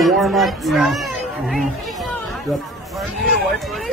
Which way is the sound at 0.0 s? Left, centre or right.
Centre.